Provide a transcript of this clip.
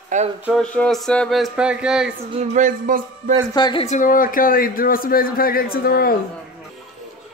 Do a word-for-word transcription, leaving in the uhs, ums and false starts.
And Toy Show Sarah Pancakes, the most amazing pancakes in the world, Kelly. The most amazing pancakes in the world.